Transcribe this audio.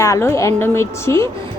ఎండుమిర్చి.